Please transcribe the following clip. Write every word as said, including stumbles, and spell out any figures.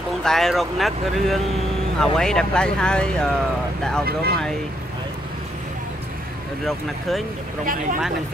ពុងតែរកនឹករឿងអ្វីដែលប្លែកហើយដែលអប់រំហើយរកនឹកឃើញក្រុមខ្ញុំបាននឹង។